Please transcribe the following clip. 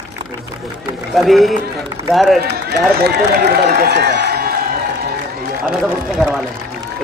कभी घर घर बोलते नहीं कि बेटा रिकेश के साथ, हमेशा पूछते घर वाले।